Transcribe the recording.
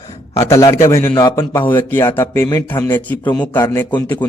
आता लाडक्या बहिणींनो, आपण पाहूया की आता पेमेंट थांबण्याची प्रमुख कारणे कोणते कोणती.